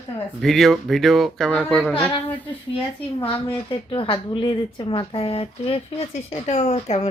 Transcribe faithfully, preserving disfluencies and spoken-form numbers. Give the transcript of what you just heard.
Video video camera করে ফেলছে। আরামে একটু শুয়ে আছি, মা মেয়েতে একটু হাত বুলিয়ে দিচ্ছে মাথায়, একটু শুয়েছি, সেটাও ক্যামেরা।